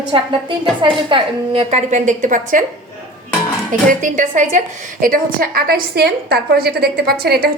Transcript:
হচ্ছে আপনার তিনটা সাইজের কারি প্যান দেখতে পাচ্ছেন, এখানে তিনটা সাইজের। এটা হচ্ছে 28 cm। তারপরে যেটা দেখতে পাচ্ছেন এটা।